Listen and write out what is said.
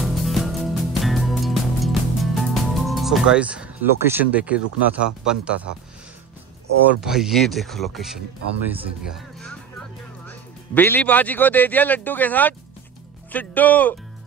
So guys location देख के रुकना था बनता था। और भाई ये देखो लोकेशन अमेजिंग यार। बिली बाजी को दे दिया लड्डू के साथ सिड्डू।